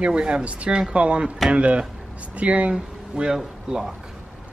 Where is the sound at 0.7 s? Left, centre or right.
Right.